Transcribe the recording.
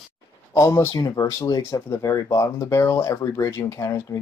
Almost universally, except for the very bottom of the barrel, every bridge you encounter is going to be